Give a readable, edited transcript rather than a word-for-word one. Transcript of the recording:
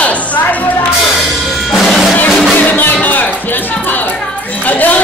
Us. $5 more. In my heart, yes, you are.